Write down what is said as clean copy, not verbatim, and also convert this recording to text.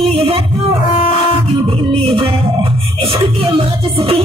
है तो क्यों ढीली है इश्क के माचिस की।